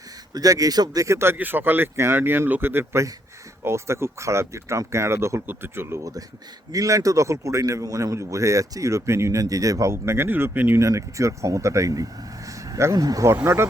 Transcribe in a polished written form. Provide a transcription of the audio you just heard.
তো যাক, এইসব দেখে তো আজকে সকালে কানাডিয়ান লোকেদের প্রায় অবস্থা খুব খারাপ যে ট্রাম্প কানাডা দখল করতে চললো বোধহয়। গ্রিনল্যান্ড তো দখল করেই নেবে মনে মনে বোঝা যাচ্ছে। ইউরোপিয়ান ইউনিয়ন যে যাই ভাবুক না কেন, ইউরোপিয়ান ইউনিয়নের কিছু আর ক্ষমতাটাই নেই। এখন ঘটনাটা।